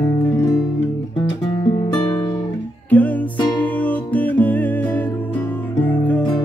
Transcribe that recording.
Que ansío tener una.